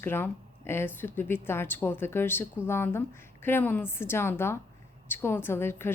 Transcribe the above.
Gram sütlü bitter çikolata karışık kullandım. Kremanın sıcağında çikolataları